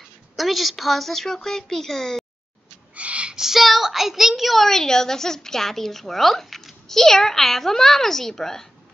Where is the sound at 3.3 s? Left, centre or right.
Centre.